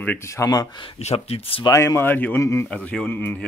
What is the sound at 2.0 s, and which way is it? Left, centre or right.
Speech, left.